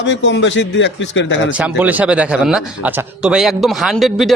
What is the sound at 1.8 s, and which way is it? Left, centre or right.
A man's voice, centre.